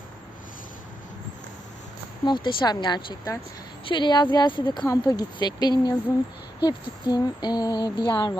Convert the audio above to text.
Muhteşem gerçekten. Şöyle yaz gelse de kampa gitsek. Benim yazın hep gittiğim bir yer var.